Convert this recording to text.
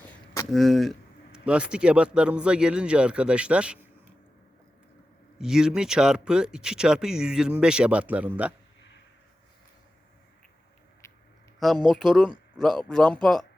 Lastik ebatlarımıza gelince arkadaşlar 20 çarpı 2 çarpı 125 ebatlarında. Ha, motorun rampa.